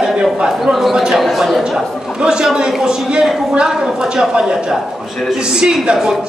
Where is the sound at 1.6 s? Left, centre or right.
Centre.